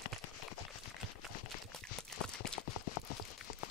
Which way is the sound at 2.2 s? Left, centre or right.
Left.